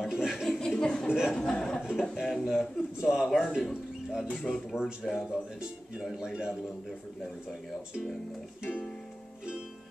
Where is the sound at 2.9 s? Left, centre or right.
Centre.